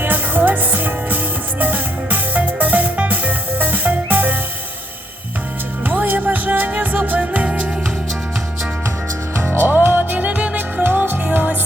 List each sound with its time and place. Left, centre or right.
0.0 s music: right
5.8 s music: right
9.4 s music: right
10.2 s music: right
10.8 s music: right
11.2 s music: right